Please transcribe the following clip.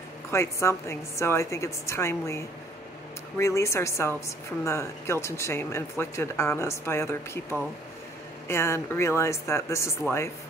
quite something. So I think it's time we release ourselves from the guilt and shame inflicted on us by other people and realize that this is life.